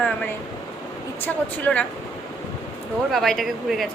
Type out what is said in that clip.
মানে ইচ্ছা করছিল না। ওর বাবা এটাকে ঘুরে গেছে।